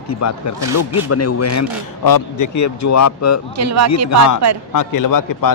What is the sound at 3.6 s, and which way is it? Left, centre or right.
Speech, right.